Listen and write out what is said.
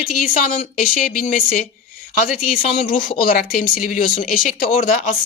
İsa'nın eşeğe binmesi, Hazreti İsa'nın ruh olarak temsili biliyorsun. Eşek de orada aslında.